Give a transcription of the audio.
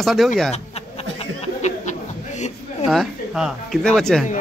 शादी हो गया है? हाँ? हाँ। कितने बच्चे हैं?